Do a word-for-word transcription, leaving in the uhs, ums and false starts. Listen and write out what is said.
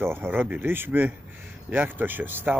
To robiliśmy, jak to się stało.